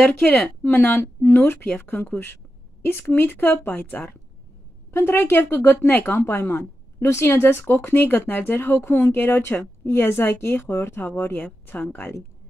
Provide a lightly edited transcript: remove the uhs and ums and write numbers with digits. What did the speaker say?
Ձեռքերը մնան նուրբ և քնքուշ, իսկ միտքը պայծառ։ Փնտրեք և կգտնեք անպայման։ Լուսինը ձեզ կօգնի գտնել ձեր հոգու ընկերոջը, եզակի, խորհրդավոր և ցանկալի։